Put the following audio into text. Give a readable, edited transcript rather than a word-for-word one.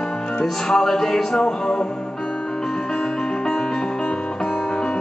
This holiday's no home.